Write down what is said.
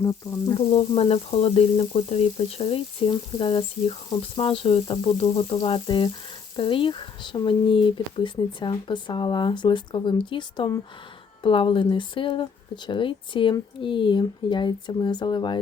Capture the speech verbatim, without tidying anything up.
Було в мене в холодильнику три печериці. Зараз їх обсмажую та буду готувати пиріг, що мені підписниця писала, з листковим тістом, плавлений сир, печериці і яйцями заливаю.